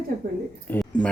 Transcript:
చెప్పండి.